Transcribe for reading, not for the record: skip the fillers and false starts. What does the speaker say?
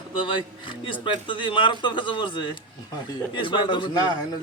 তো ভাই স্প্রাইট তো দিয়ে মারাত্মক ফেসে পড়ছে। স্প্রাইট না।